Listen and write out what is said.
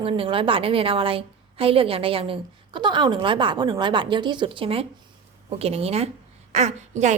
เงิน 100 บาทนักเรียนเอาอะไร ให้เลือกอย่างใดอย่างหนึ่ง ก็ต้องเอา 100 บาทเพราะ 100 บาทเยอะที่สุดใช่ไหม โอเคอย่างนี้นะ อ่ะใหญ่